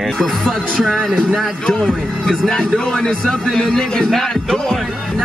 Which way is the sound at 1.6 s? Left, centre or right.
Centre.